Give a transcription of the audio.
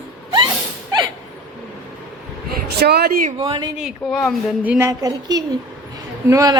Sorry બોણીની કોમ ધંધી ના કરી કી નો.